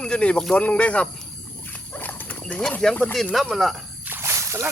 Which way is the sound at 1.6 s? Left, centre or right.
Centre.